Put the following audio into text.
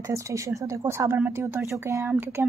थे स्टेशन से। देखो साबरमती उतर चुके हैं हम, क्योंकि।